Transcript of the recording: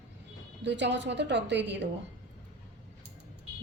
2 চামচ মতো টক দই দিয়ে দেবো।